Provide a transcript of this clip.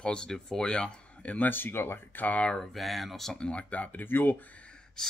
Positive for you, unless you got like a car or a van or something like that. But if you're